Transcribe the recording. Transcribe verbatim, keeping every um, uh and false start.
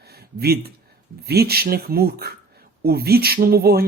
від вічних мук у вічному вогні.